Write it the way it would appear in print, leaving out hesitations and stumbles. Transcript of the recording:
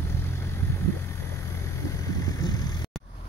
(no speech)